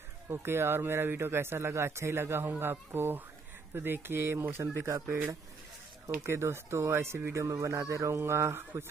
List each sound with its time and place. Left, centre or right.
0.3 s a man's voice: right
7.3 s a man's voice: right